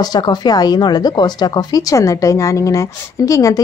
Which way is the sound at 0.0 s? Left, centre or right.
Left.